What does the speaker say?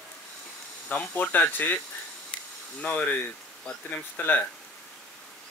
தம் போட்டாச்சு. இன்னும் ஒரு 10 நிமிஷத்தில்.